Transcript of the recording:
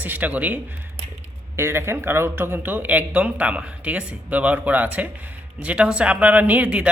চেষ্টা করি। এই দেখেন, কাটাউটটা কিন্তু একদম তামা, ঠিক আছে, ব্যবহার করা আছে। যেটা হচ্ছে আপনারা নির্দ্বিধায়।